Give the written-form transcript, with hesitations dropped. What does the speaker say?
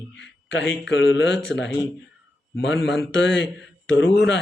काही कळलंच नाही. मन म्हणतंय तरुण.